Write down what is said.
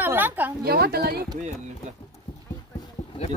Blanca. Llévatela ahí.